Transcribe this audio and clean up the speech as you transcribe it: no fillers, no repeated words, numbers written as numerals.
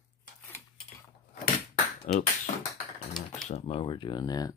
Oops, I knocked something over doing that.